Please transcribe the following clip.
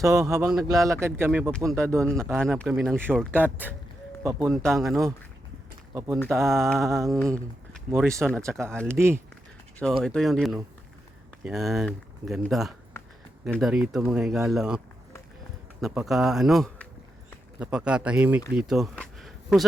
So habang naglalakad kami papunta doon, nakahanap kami ng shortcut papuntang Morrison at saka Aldi. So ito yung dino. Yan, ganda. Ganda rito, mga higala, oh. Napaka tahimik dito. Kung sa